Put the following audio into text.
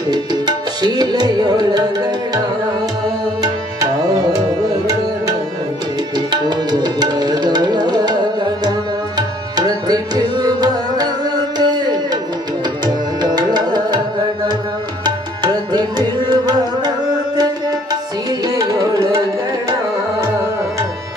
ಶಿಲೆಯೊಳಗಣ ಪಾವಕನಂತೆ ಉದಕದೊಳಗಣ ಪ್ರತಿಬಿಂಬದಂತೆ ಉದಕದೊಳಗಣ ಪ್ರತಿಬಿಂಬದಂತೆ ಶಿಲೆಯೊಳಗಣ.